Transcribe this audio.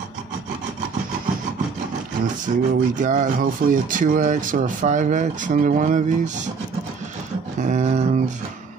Let's see what we got. Hopefully a 2X or a 5X under one of these. And